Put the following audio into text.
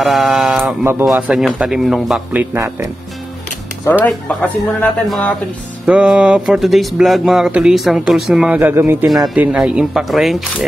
Para mabawasan yung talim ng backplate natin. So alright, bakasin muna natin mga katulis. So for today's vlog mga katulis, ang tools na mga gagamitin natin ay impact wrench.